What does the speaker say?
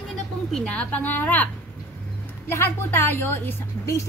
Nyo na pong pinapangarap. Lahat po tayo is basic.